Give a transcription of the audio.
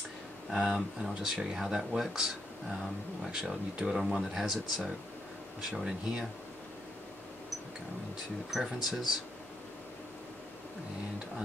And I'll just show you how that works. Actually, I'll do it on one that has it, so I'll show it in here. Go into the preferences and